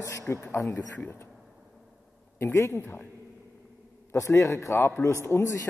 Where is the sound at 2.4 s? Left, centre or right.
Left.